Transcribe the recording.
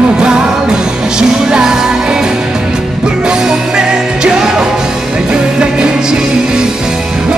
话里出来，不如我们就来永远在一起。